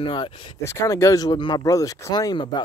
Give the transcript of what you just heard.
This kind of goes with my brother's claim about